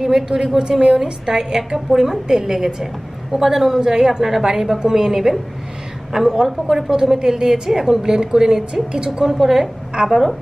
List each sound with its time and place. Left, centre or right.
0.0 s a woman's voice: centre